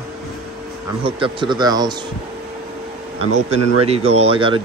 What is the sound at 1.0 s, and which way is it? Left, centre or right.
Speech, right.